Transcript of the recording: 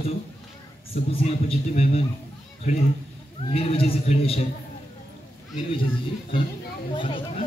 हूँ सबसे यहाँ पर जितने मेहमान खड़े हैं, मेरी वजह से खड़े हैं शायद, मेरी वजह से जी। हाँ।